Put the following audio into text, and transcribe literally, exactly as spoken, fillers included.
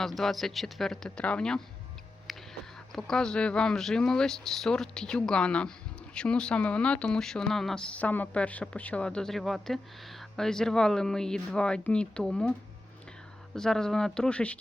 У нас двадцять четверте травня. Показую вам жимолость сорт Югана. Чому саме вона? Тому що вона у нас сама перша почала дозрівати. Зірвали ми її два дні тому. Зараз вона трошечки